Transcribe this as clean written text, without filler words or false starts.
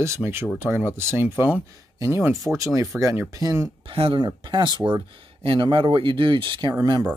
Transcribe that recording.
Make sure we're talking about the same phone. And you unfortunately have forgotten your PIN, pattern, or password, and no matter what you do, you just can't remember.